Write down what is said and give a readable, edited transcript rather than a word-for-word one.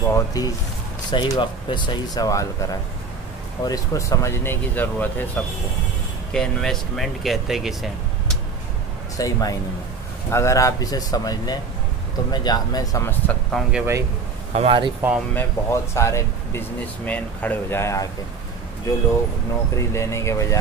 बहुत ही सही वक्त पे सही सवाल करा है और इसको समझने की ज़रूरत है सबको कि इन्वेस्टमेंट कहते किसे सही मायने में। अगर आप इसे समझ लें तो मैं समझ सकता हूँ कि भाई हमारी कौम में बहुत सारे बिजनेसमैन खड़े हो जाएं आके, जो लोग नौकरी लेने के बजाय।